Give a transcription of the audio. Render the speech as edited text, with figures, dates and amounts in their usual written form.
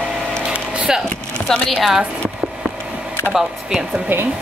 So, somebody asked about Phantom Pain.